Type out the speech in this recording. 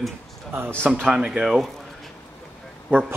Some time ago. We're